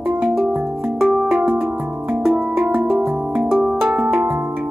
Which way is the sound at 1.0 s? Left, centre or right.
Centre.